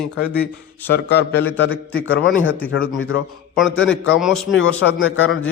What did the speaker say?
ખરીદી સરકાર પહેલી તારીખથી કરવાની હતી ખેડૂત મિત્રો, પણ તેની કમોસમી વરસાદને કારણે.